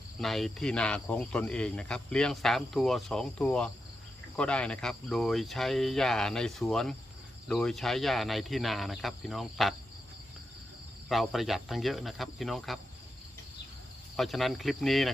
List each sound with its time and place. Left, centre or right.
0.2 s speech: centre
11.1 s speech: centre
14.2 s speech: centre